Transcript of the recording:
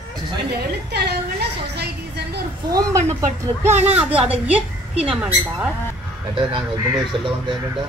அந்த எழுத்தளவுல சொசைட்டிஸ் வந்து ஒரு ஃபார்ம் பண்ணப்பட்டிருக்கு. ஆனா அது அதை இயக்கினமண்டா. மற்றது நாங்கள் முன்னே சொல்ல வந்த என்னென்னா.